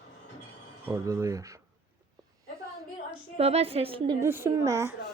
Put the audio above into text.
Oradan ayar. Baba, sesli düşünme.